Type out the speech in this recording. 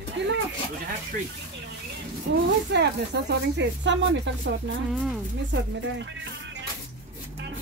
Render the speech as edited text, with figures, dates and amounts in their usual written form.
กิโล Would you have three? โอ้ยแซ่บเนี่ยสดๆจังสิแซลมอนนี่ต้องสดนะ ไม่สดไม่ได้